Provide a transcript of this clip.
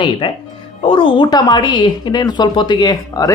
ಇದೆ. ಅವರು ಊಟ ಮಾಡಿ ಇನ್ನೇನು ಸ್ವಲ್ಪ ಹೊತ್ತಿಗೆ.